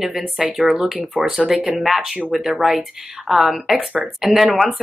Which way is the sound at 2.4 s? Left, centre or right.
Centre.